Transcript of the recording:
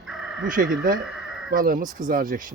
Bu şekilde balığımız kızaracak şimdi.